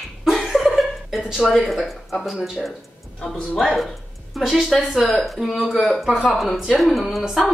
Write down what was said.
Это человека так обозначают. Обзывают? Вообще считается немного похабным термином, но на самом